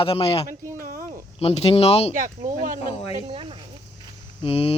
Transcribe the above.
ทำไมอ่ะ มันทิ้งน้อง มันทิ้งน้อง อยากรู้ว่ามันเป็นเนื้อไหน อืม